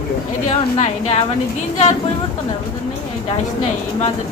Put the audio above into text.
এটা এখন নাই, এটা মানে দিন যাওয়ার পরিবর্তন হয়, বুঝেন নাই? এটা আইস নাই এই মাঝে।